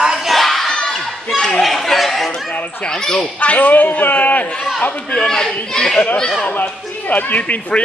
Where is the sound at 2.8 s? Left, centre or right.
Centre.